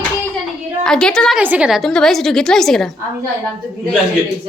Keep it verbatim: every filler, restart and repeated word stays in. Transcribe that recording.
আর গেটটা লাগাইছে কেডা? তুমি তো ভাই গেট লাগাইছে কেডা? আমি জানি না, আমি তো বিদায়।